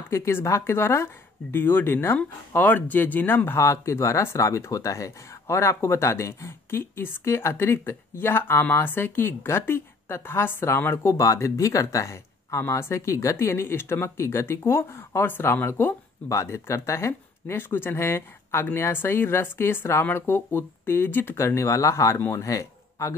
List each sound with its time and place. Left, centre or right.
0.1 s speech: left
16.3 s speech: left